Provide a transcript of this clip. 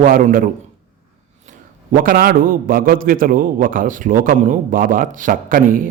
వారుండరు. ఒకనాడు భగవద్గీతలో ఒక శ్లోకమును బాబా చక్కని